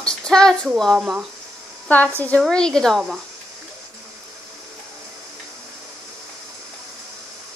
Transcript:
Turtle armor. That is a really good armor.